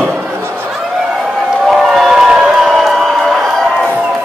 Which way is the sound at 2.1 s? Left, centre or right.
Centre.